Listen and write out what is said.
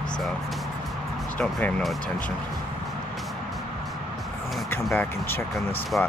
So just don't pay him no attention. I want to come back and check on this spot.